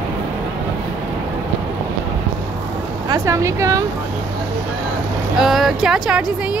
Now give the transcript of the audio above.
अस्सलाम वालेकुम। क्या चार्जेस हैं ये?